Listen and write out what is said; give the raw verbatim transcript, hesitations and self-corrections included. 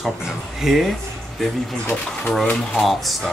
Copping them. Here, they've even got Chrome Heart stuff.